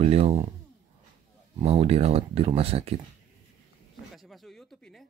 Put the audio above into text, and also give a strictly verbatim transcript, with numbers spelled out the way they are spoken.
Beliau mau dirawat di rumah sakit. Saya kasih masuk YouTube ini.